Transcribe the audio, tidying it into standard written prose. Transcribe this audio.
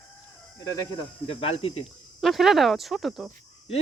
এটা রেখে দাও যে বালতিতে। না, ফেলে দাও, ছোট তো।